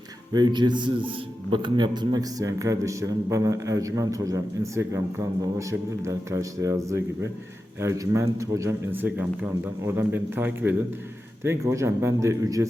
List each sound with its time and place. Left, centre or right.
0.3 s a man's voice: centre